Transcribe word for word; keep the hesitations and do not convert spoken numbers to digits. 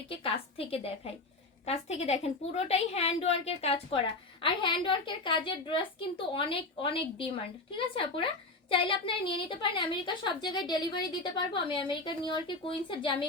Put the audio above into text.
কাছ থেকে দেখাই, কাছ থেকে দেখেন, পুরোটাই হ্যান্ড ওয়ার্কের কাজ করা। আর হ্যান্ড ওয়ার্কের কাজের ড্রেস কিন্তু অনেক অনেক ডিমান্ড, ঠিক আছে আপুরা? চাইলে আপনারা নিয়ে নিতে পারেন। আমেরিকার সব জায়গায় ডেলিভারি দিতে পারবো আমি। আমেরিকার নিউ ইয়র্কের কুইন্সের জামি।